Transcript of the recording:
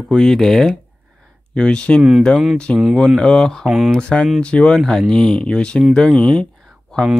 9일에 유신등 진군어 황산 지원하니 유신등이